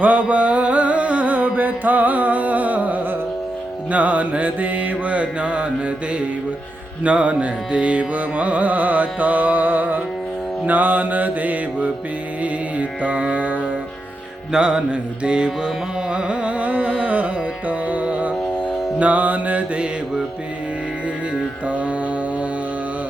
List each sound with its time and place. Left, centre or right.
0.0 s music: right
3.9 s carnatic music: right
10.7 s mantra: right
12.4 s music: right
14.5 s music: right
15.2 s carnatic music: right
21.7 s mantra: right